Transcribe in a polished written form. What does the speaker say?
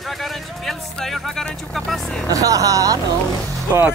Já garanti pelo isso daí, eu já garanti o capacete. Ah, não. Ó,